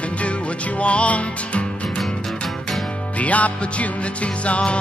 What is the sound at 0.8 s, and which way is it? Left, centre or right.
Music, left.